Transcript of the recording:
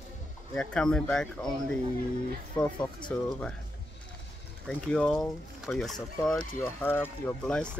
We are coming back on the 4th October. Thank you all for your support, your help, your blessing.